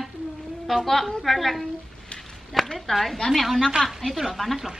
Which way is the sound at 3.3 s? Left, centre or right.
Centre.